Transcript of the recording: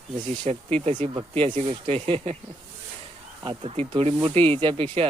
जशी शक्ती तशी भक्ती अशी गोष्ट आहे. आता ती थोडी मोठी हिच्यापेक्षा.